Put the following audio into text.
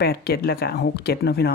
87 แล้วก็67เนาะพี่น้อง